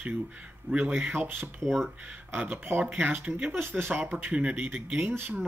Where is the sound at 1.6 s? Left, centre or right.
Centre.